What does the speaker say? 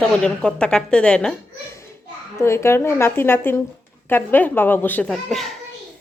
বলি, আমার কর্তা কাটতে দেয় না, তো এই কারণে নাতি নাতিন কাটবে, বাবা বসে থাকবে।